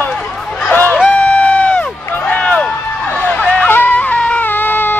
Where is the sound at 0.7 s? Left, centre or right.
Left.